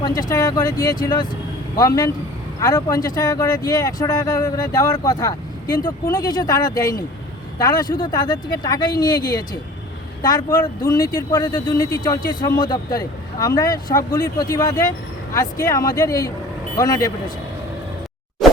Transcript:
50 টাকা করে দিয়েছিল গভর্নমেন্ট, আরও 50 টাকা করে দিয়ে 100 টাকা করে দেওয়ার কথা, কিন্তু কোনো কিছু তারা দেয়নি। তারা শুধু তাদের থেকে টাকাই নিয়ে গিয়েছে। তারপর দুর্নীতির পরে তো দুর্নীতি চলছে শ্রম দপ্তরে। আমরা সবগুলির প্রতিবাদে আজকে আমাদের এই গণডেপুটেশন।